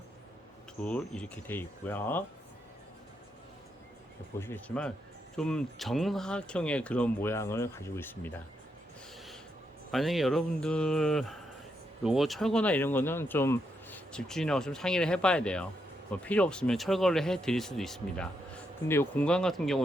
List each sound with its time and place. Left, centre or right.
0.8 s speech: centre
4.4 s speech: centre
9.9 s speech: centre